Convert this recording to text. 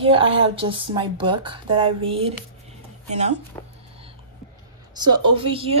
Here I have just my book that I read, you know. So over here